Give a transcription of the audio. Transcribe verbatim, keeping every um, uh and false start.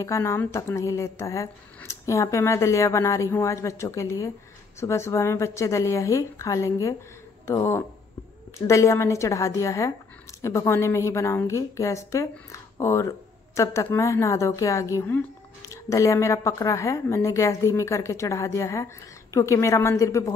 का नाम तक नहीं लेता है। यहाँ पे मैं दलिया बना रही हूँ आज बच्चों के लिए। सुबह सुबह में बच्चे दलिया ही खा लेंगे, तो दलिया मैंने चढ़ा दिया है, भगोने में ही बनाऊंगी गैस पे। और तब तक मैं नहा धो के आ गई हूँ। दलिया मेरा पक रहा है, मैंने गैस धीमी करके चढ़ा दिया है क्योंकि मेरा मंदिर भी बहुत।